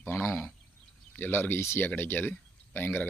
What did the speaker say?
பணம் எல்லாருக்கும் ஈஸியாக கிடைக்காது, பயங்கர.